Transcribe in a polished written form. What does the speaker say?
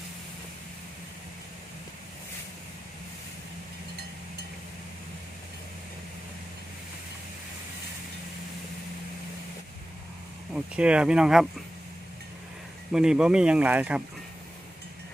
โอเคครับพี่น้องครับ มื้อนี้บ่มีหยังหลายครับ